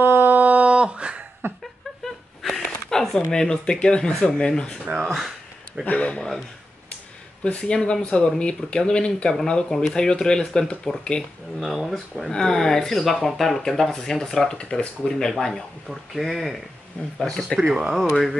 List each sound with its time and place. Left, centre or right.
0.0 s a sound: right; by 1.2 s centre
1.4 s a sound: right
2.9 s a sound: centre
3.3 s speech: centre
4.9 s speech: centre
5.9 s speech: left
6.1 s speech: centre
7.4 s speech: centre
11.6 s speech: centre
12.3 s speech: centre
15.9 s speech: centre
17.2 s speech: centre
17.6 s speech: centre